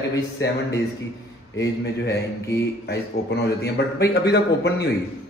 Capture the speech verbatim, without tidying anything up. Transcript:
भाई seven days की as में जो है इनकी आइज ओपन हो जाती हैं, बट भाई अभी तक ओपन नहीं हुई।